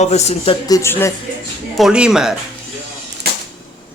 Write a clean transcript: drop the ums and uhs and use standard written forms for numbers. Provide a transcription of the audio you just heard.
Syntetyczny polimer.